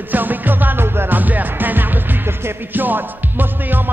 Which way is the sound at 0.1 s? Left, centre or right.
Right.